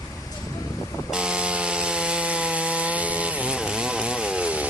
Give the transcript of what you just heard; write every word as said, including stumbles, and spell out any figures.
(no speech)